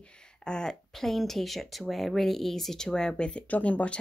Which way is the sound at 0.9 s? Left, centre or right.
Centre.